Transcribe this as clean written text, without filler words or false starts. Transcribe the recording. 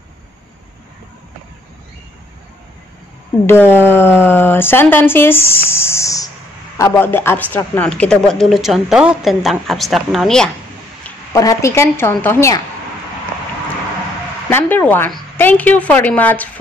The sentences about the abstract noun. Kita buat dulu contoh tentang abstract noun ya. Perhatikan contohnya. Number one, thank you very much.